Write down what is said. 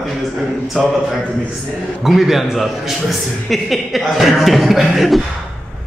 Ihm jetzt irgendeinen Zaubertrank gemixt. Gummibärensaft. Ich schwör's dir.